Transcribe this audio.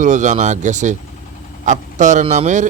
জানা গেছে। আক্তার নামের।